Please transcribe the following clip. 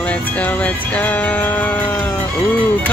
Let's go, let's go. Ooh.